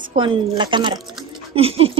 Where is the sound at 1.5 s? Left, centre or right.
Centre.